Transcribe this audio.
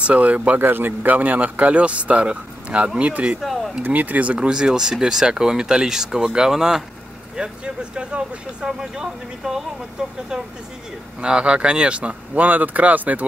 Целый багажник говняных колес старых. А Дмитрий загрузил себе всякого металлического говна. Я бы тебе сказал бы, что самый главный металлолом — это то, в котором ты сидишь. Ага, конечно. Вон этот красный твой.